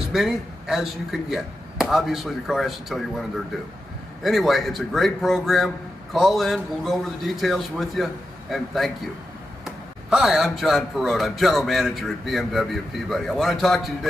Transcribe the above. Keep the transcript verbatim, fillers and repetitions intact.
As many as you can get. Obviously, the car has to tell you when they're due. Anyway, it's a great program. Call in, we'll go over the details with you, and thank you. Hi, I'm John Perrotto. I'm General Manager at B M W Peabody. I want to talk to you today.